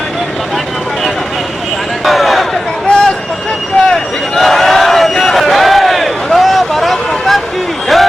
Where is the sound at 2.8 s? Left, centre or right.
Left.